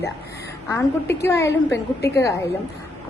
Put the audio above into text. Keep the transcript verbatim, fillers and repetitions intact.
ആൺകുട്ടിക്കായാലും പെൺകുട്ടിക്കായാലും.